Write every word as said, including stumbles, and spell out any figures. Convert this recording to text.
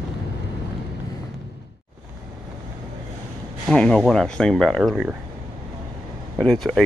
I don't know what I was thinking about earlier, but it's